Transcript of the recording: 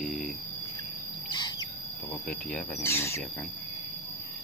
Tokopedia banyak menyediakan.